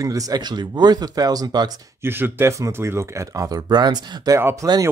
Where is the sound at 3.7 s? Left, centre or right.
Right.